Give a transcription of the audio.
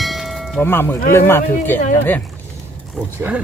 บ่มามือก็เลยมาถือแกงกันเด้ โอ้เสีย